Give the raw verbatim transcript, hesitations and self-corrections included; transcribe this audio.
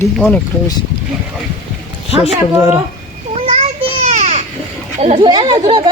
অনেক রয়েছে, শেষ করে দেয়।